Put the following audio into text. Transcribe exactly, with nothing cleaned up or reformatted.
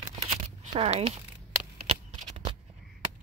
Sorry.